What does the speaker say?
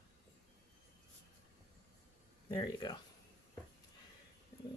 There you go.